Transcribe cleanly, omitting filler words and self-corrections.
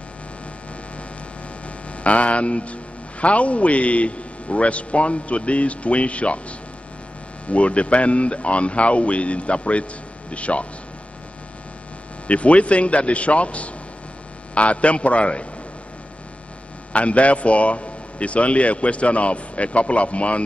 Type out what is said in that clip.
And how we respond to these twin shocks will depend on how we interpret the shocks. If we think that the shocks are temporary and therefore it's only a question of a couple of months.